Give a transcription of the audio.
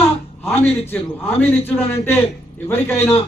హామీలు ఇచ్చారు. హామీలు ఇచ్చుడు అంటే ఎవరికైనా.